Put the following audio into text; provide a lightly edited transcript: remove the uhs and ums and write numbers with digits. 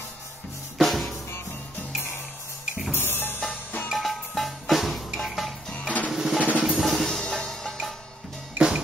(no speech)